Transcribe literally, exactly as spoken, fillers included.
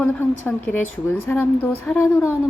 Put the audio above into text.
황천길에 죽은 사람도 살아 돌아오는.